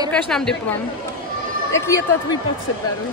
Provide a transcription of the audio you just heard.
Ukaž nám diplom. Jaký je to tvůj pocit, Veru?